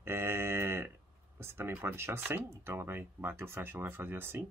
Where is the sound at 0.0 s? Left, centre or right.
Right.